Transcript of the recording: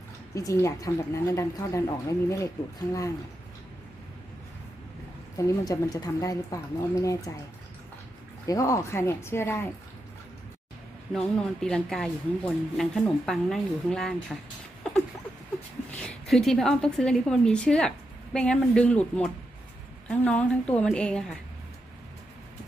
จริงๆอยากทำแบบนั้นนะดันเข้าดันออกแล้วมีแม่เหล็กดูดข้างล่าง ตอนนี้มันจะทำได้หรือเปล่าแม่อ้อมไม่แน่ใจ เดี๋ยวก็ออกค่ะเนี่ยเชื่อได้ น้องนอนตีลังกาอยู่ข้างบนนางขนมปังนั่งอยู่ข้างล่างค่ะ คือที่แม่อ้อมต้องซื้ออันนี้เพราะมันมีเชือกไม่งั้นมันดึงหลุดหมด ทั้งน้องทั้งตัวมันเองอะค่ะ